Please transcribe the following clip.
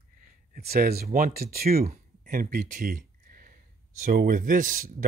It says 1 to 2 NPT. So with this